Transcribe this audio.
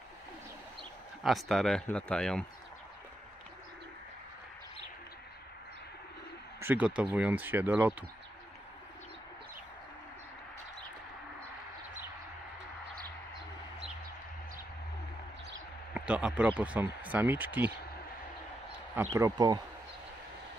A stare latają, przygotowując się do lotu. To a propos są samiczki. A propos.